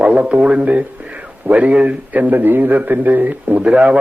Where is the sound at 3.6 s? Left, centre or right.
Right.